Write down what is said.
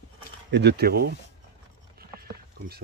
Et de terreau. Comme ça.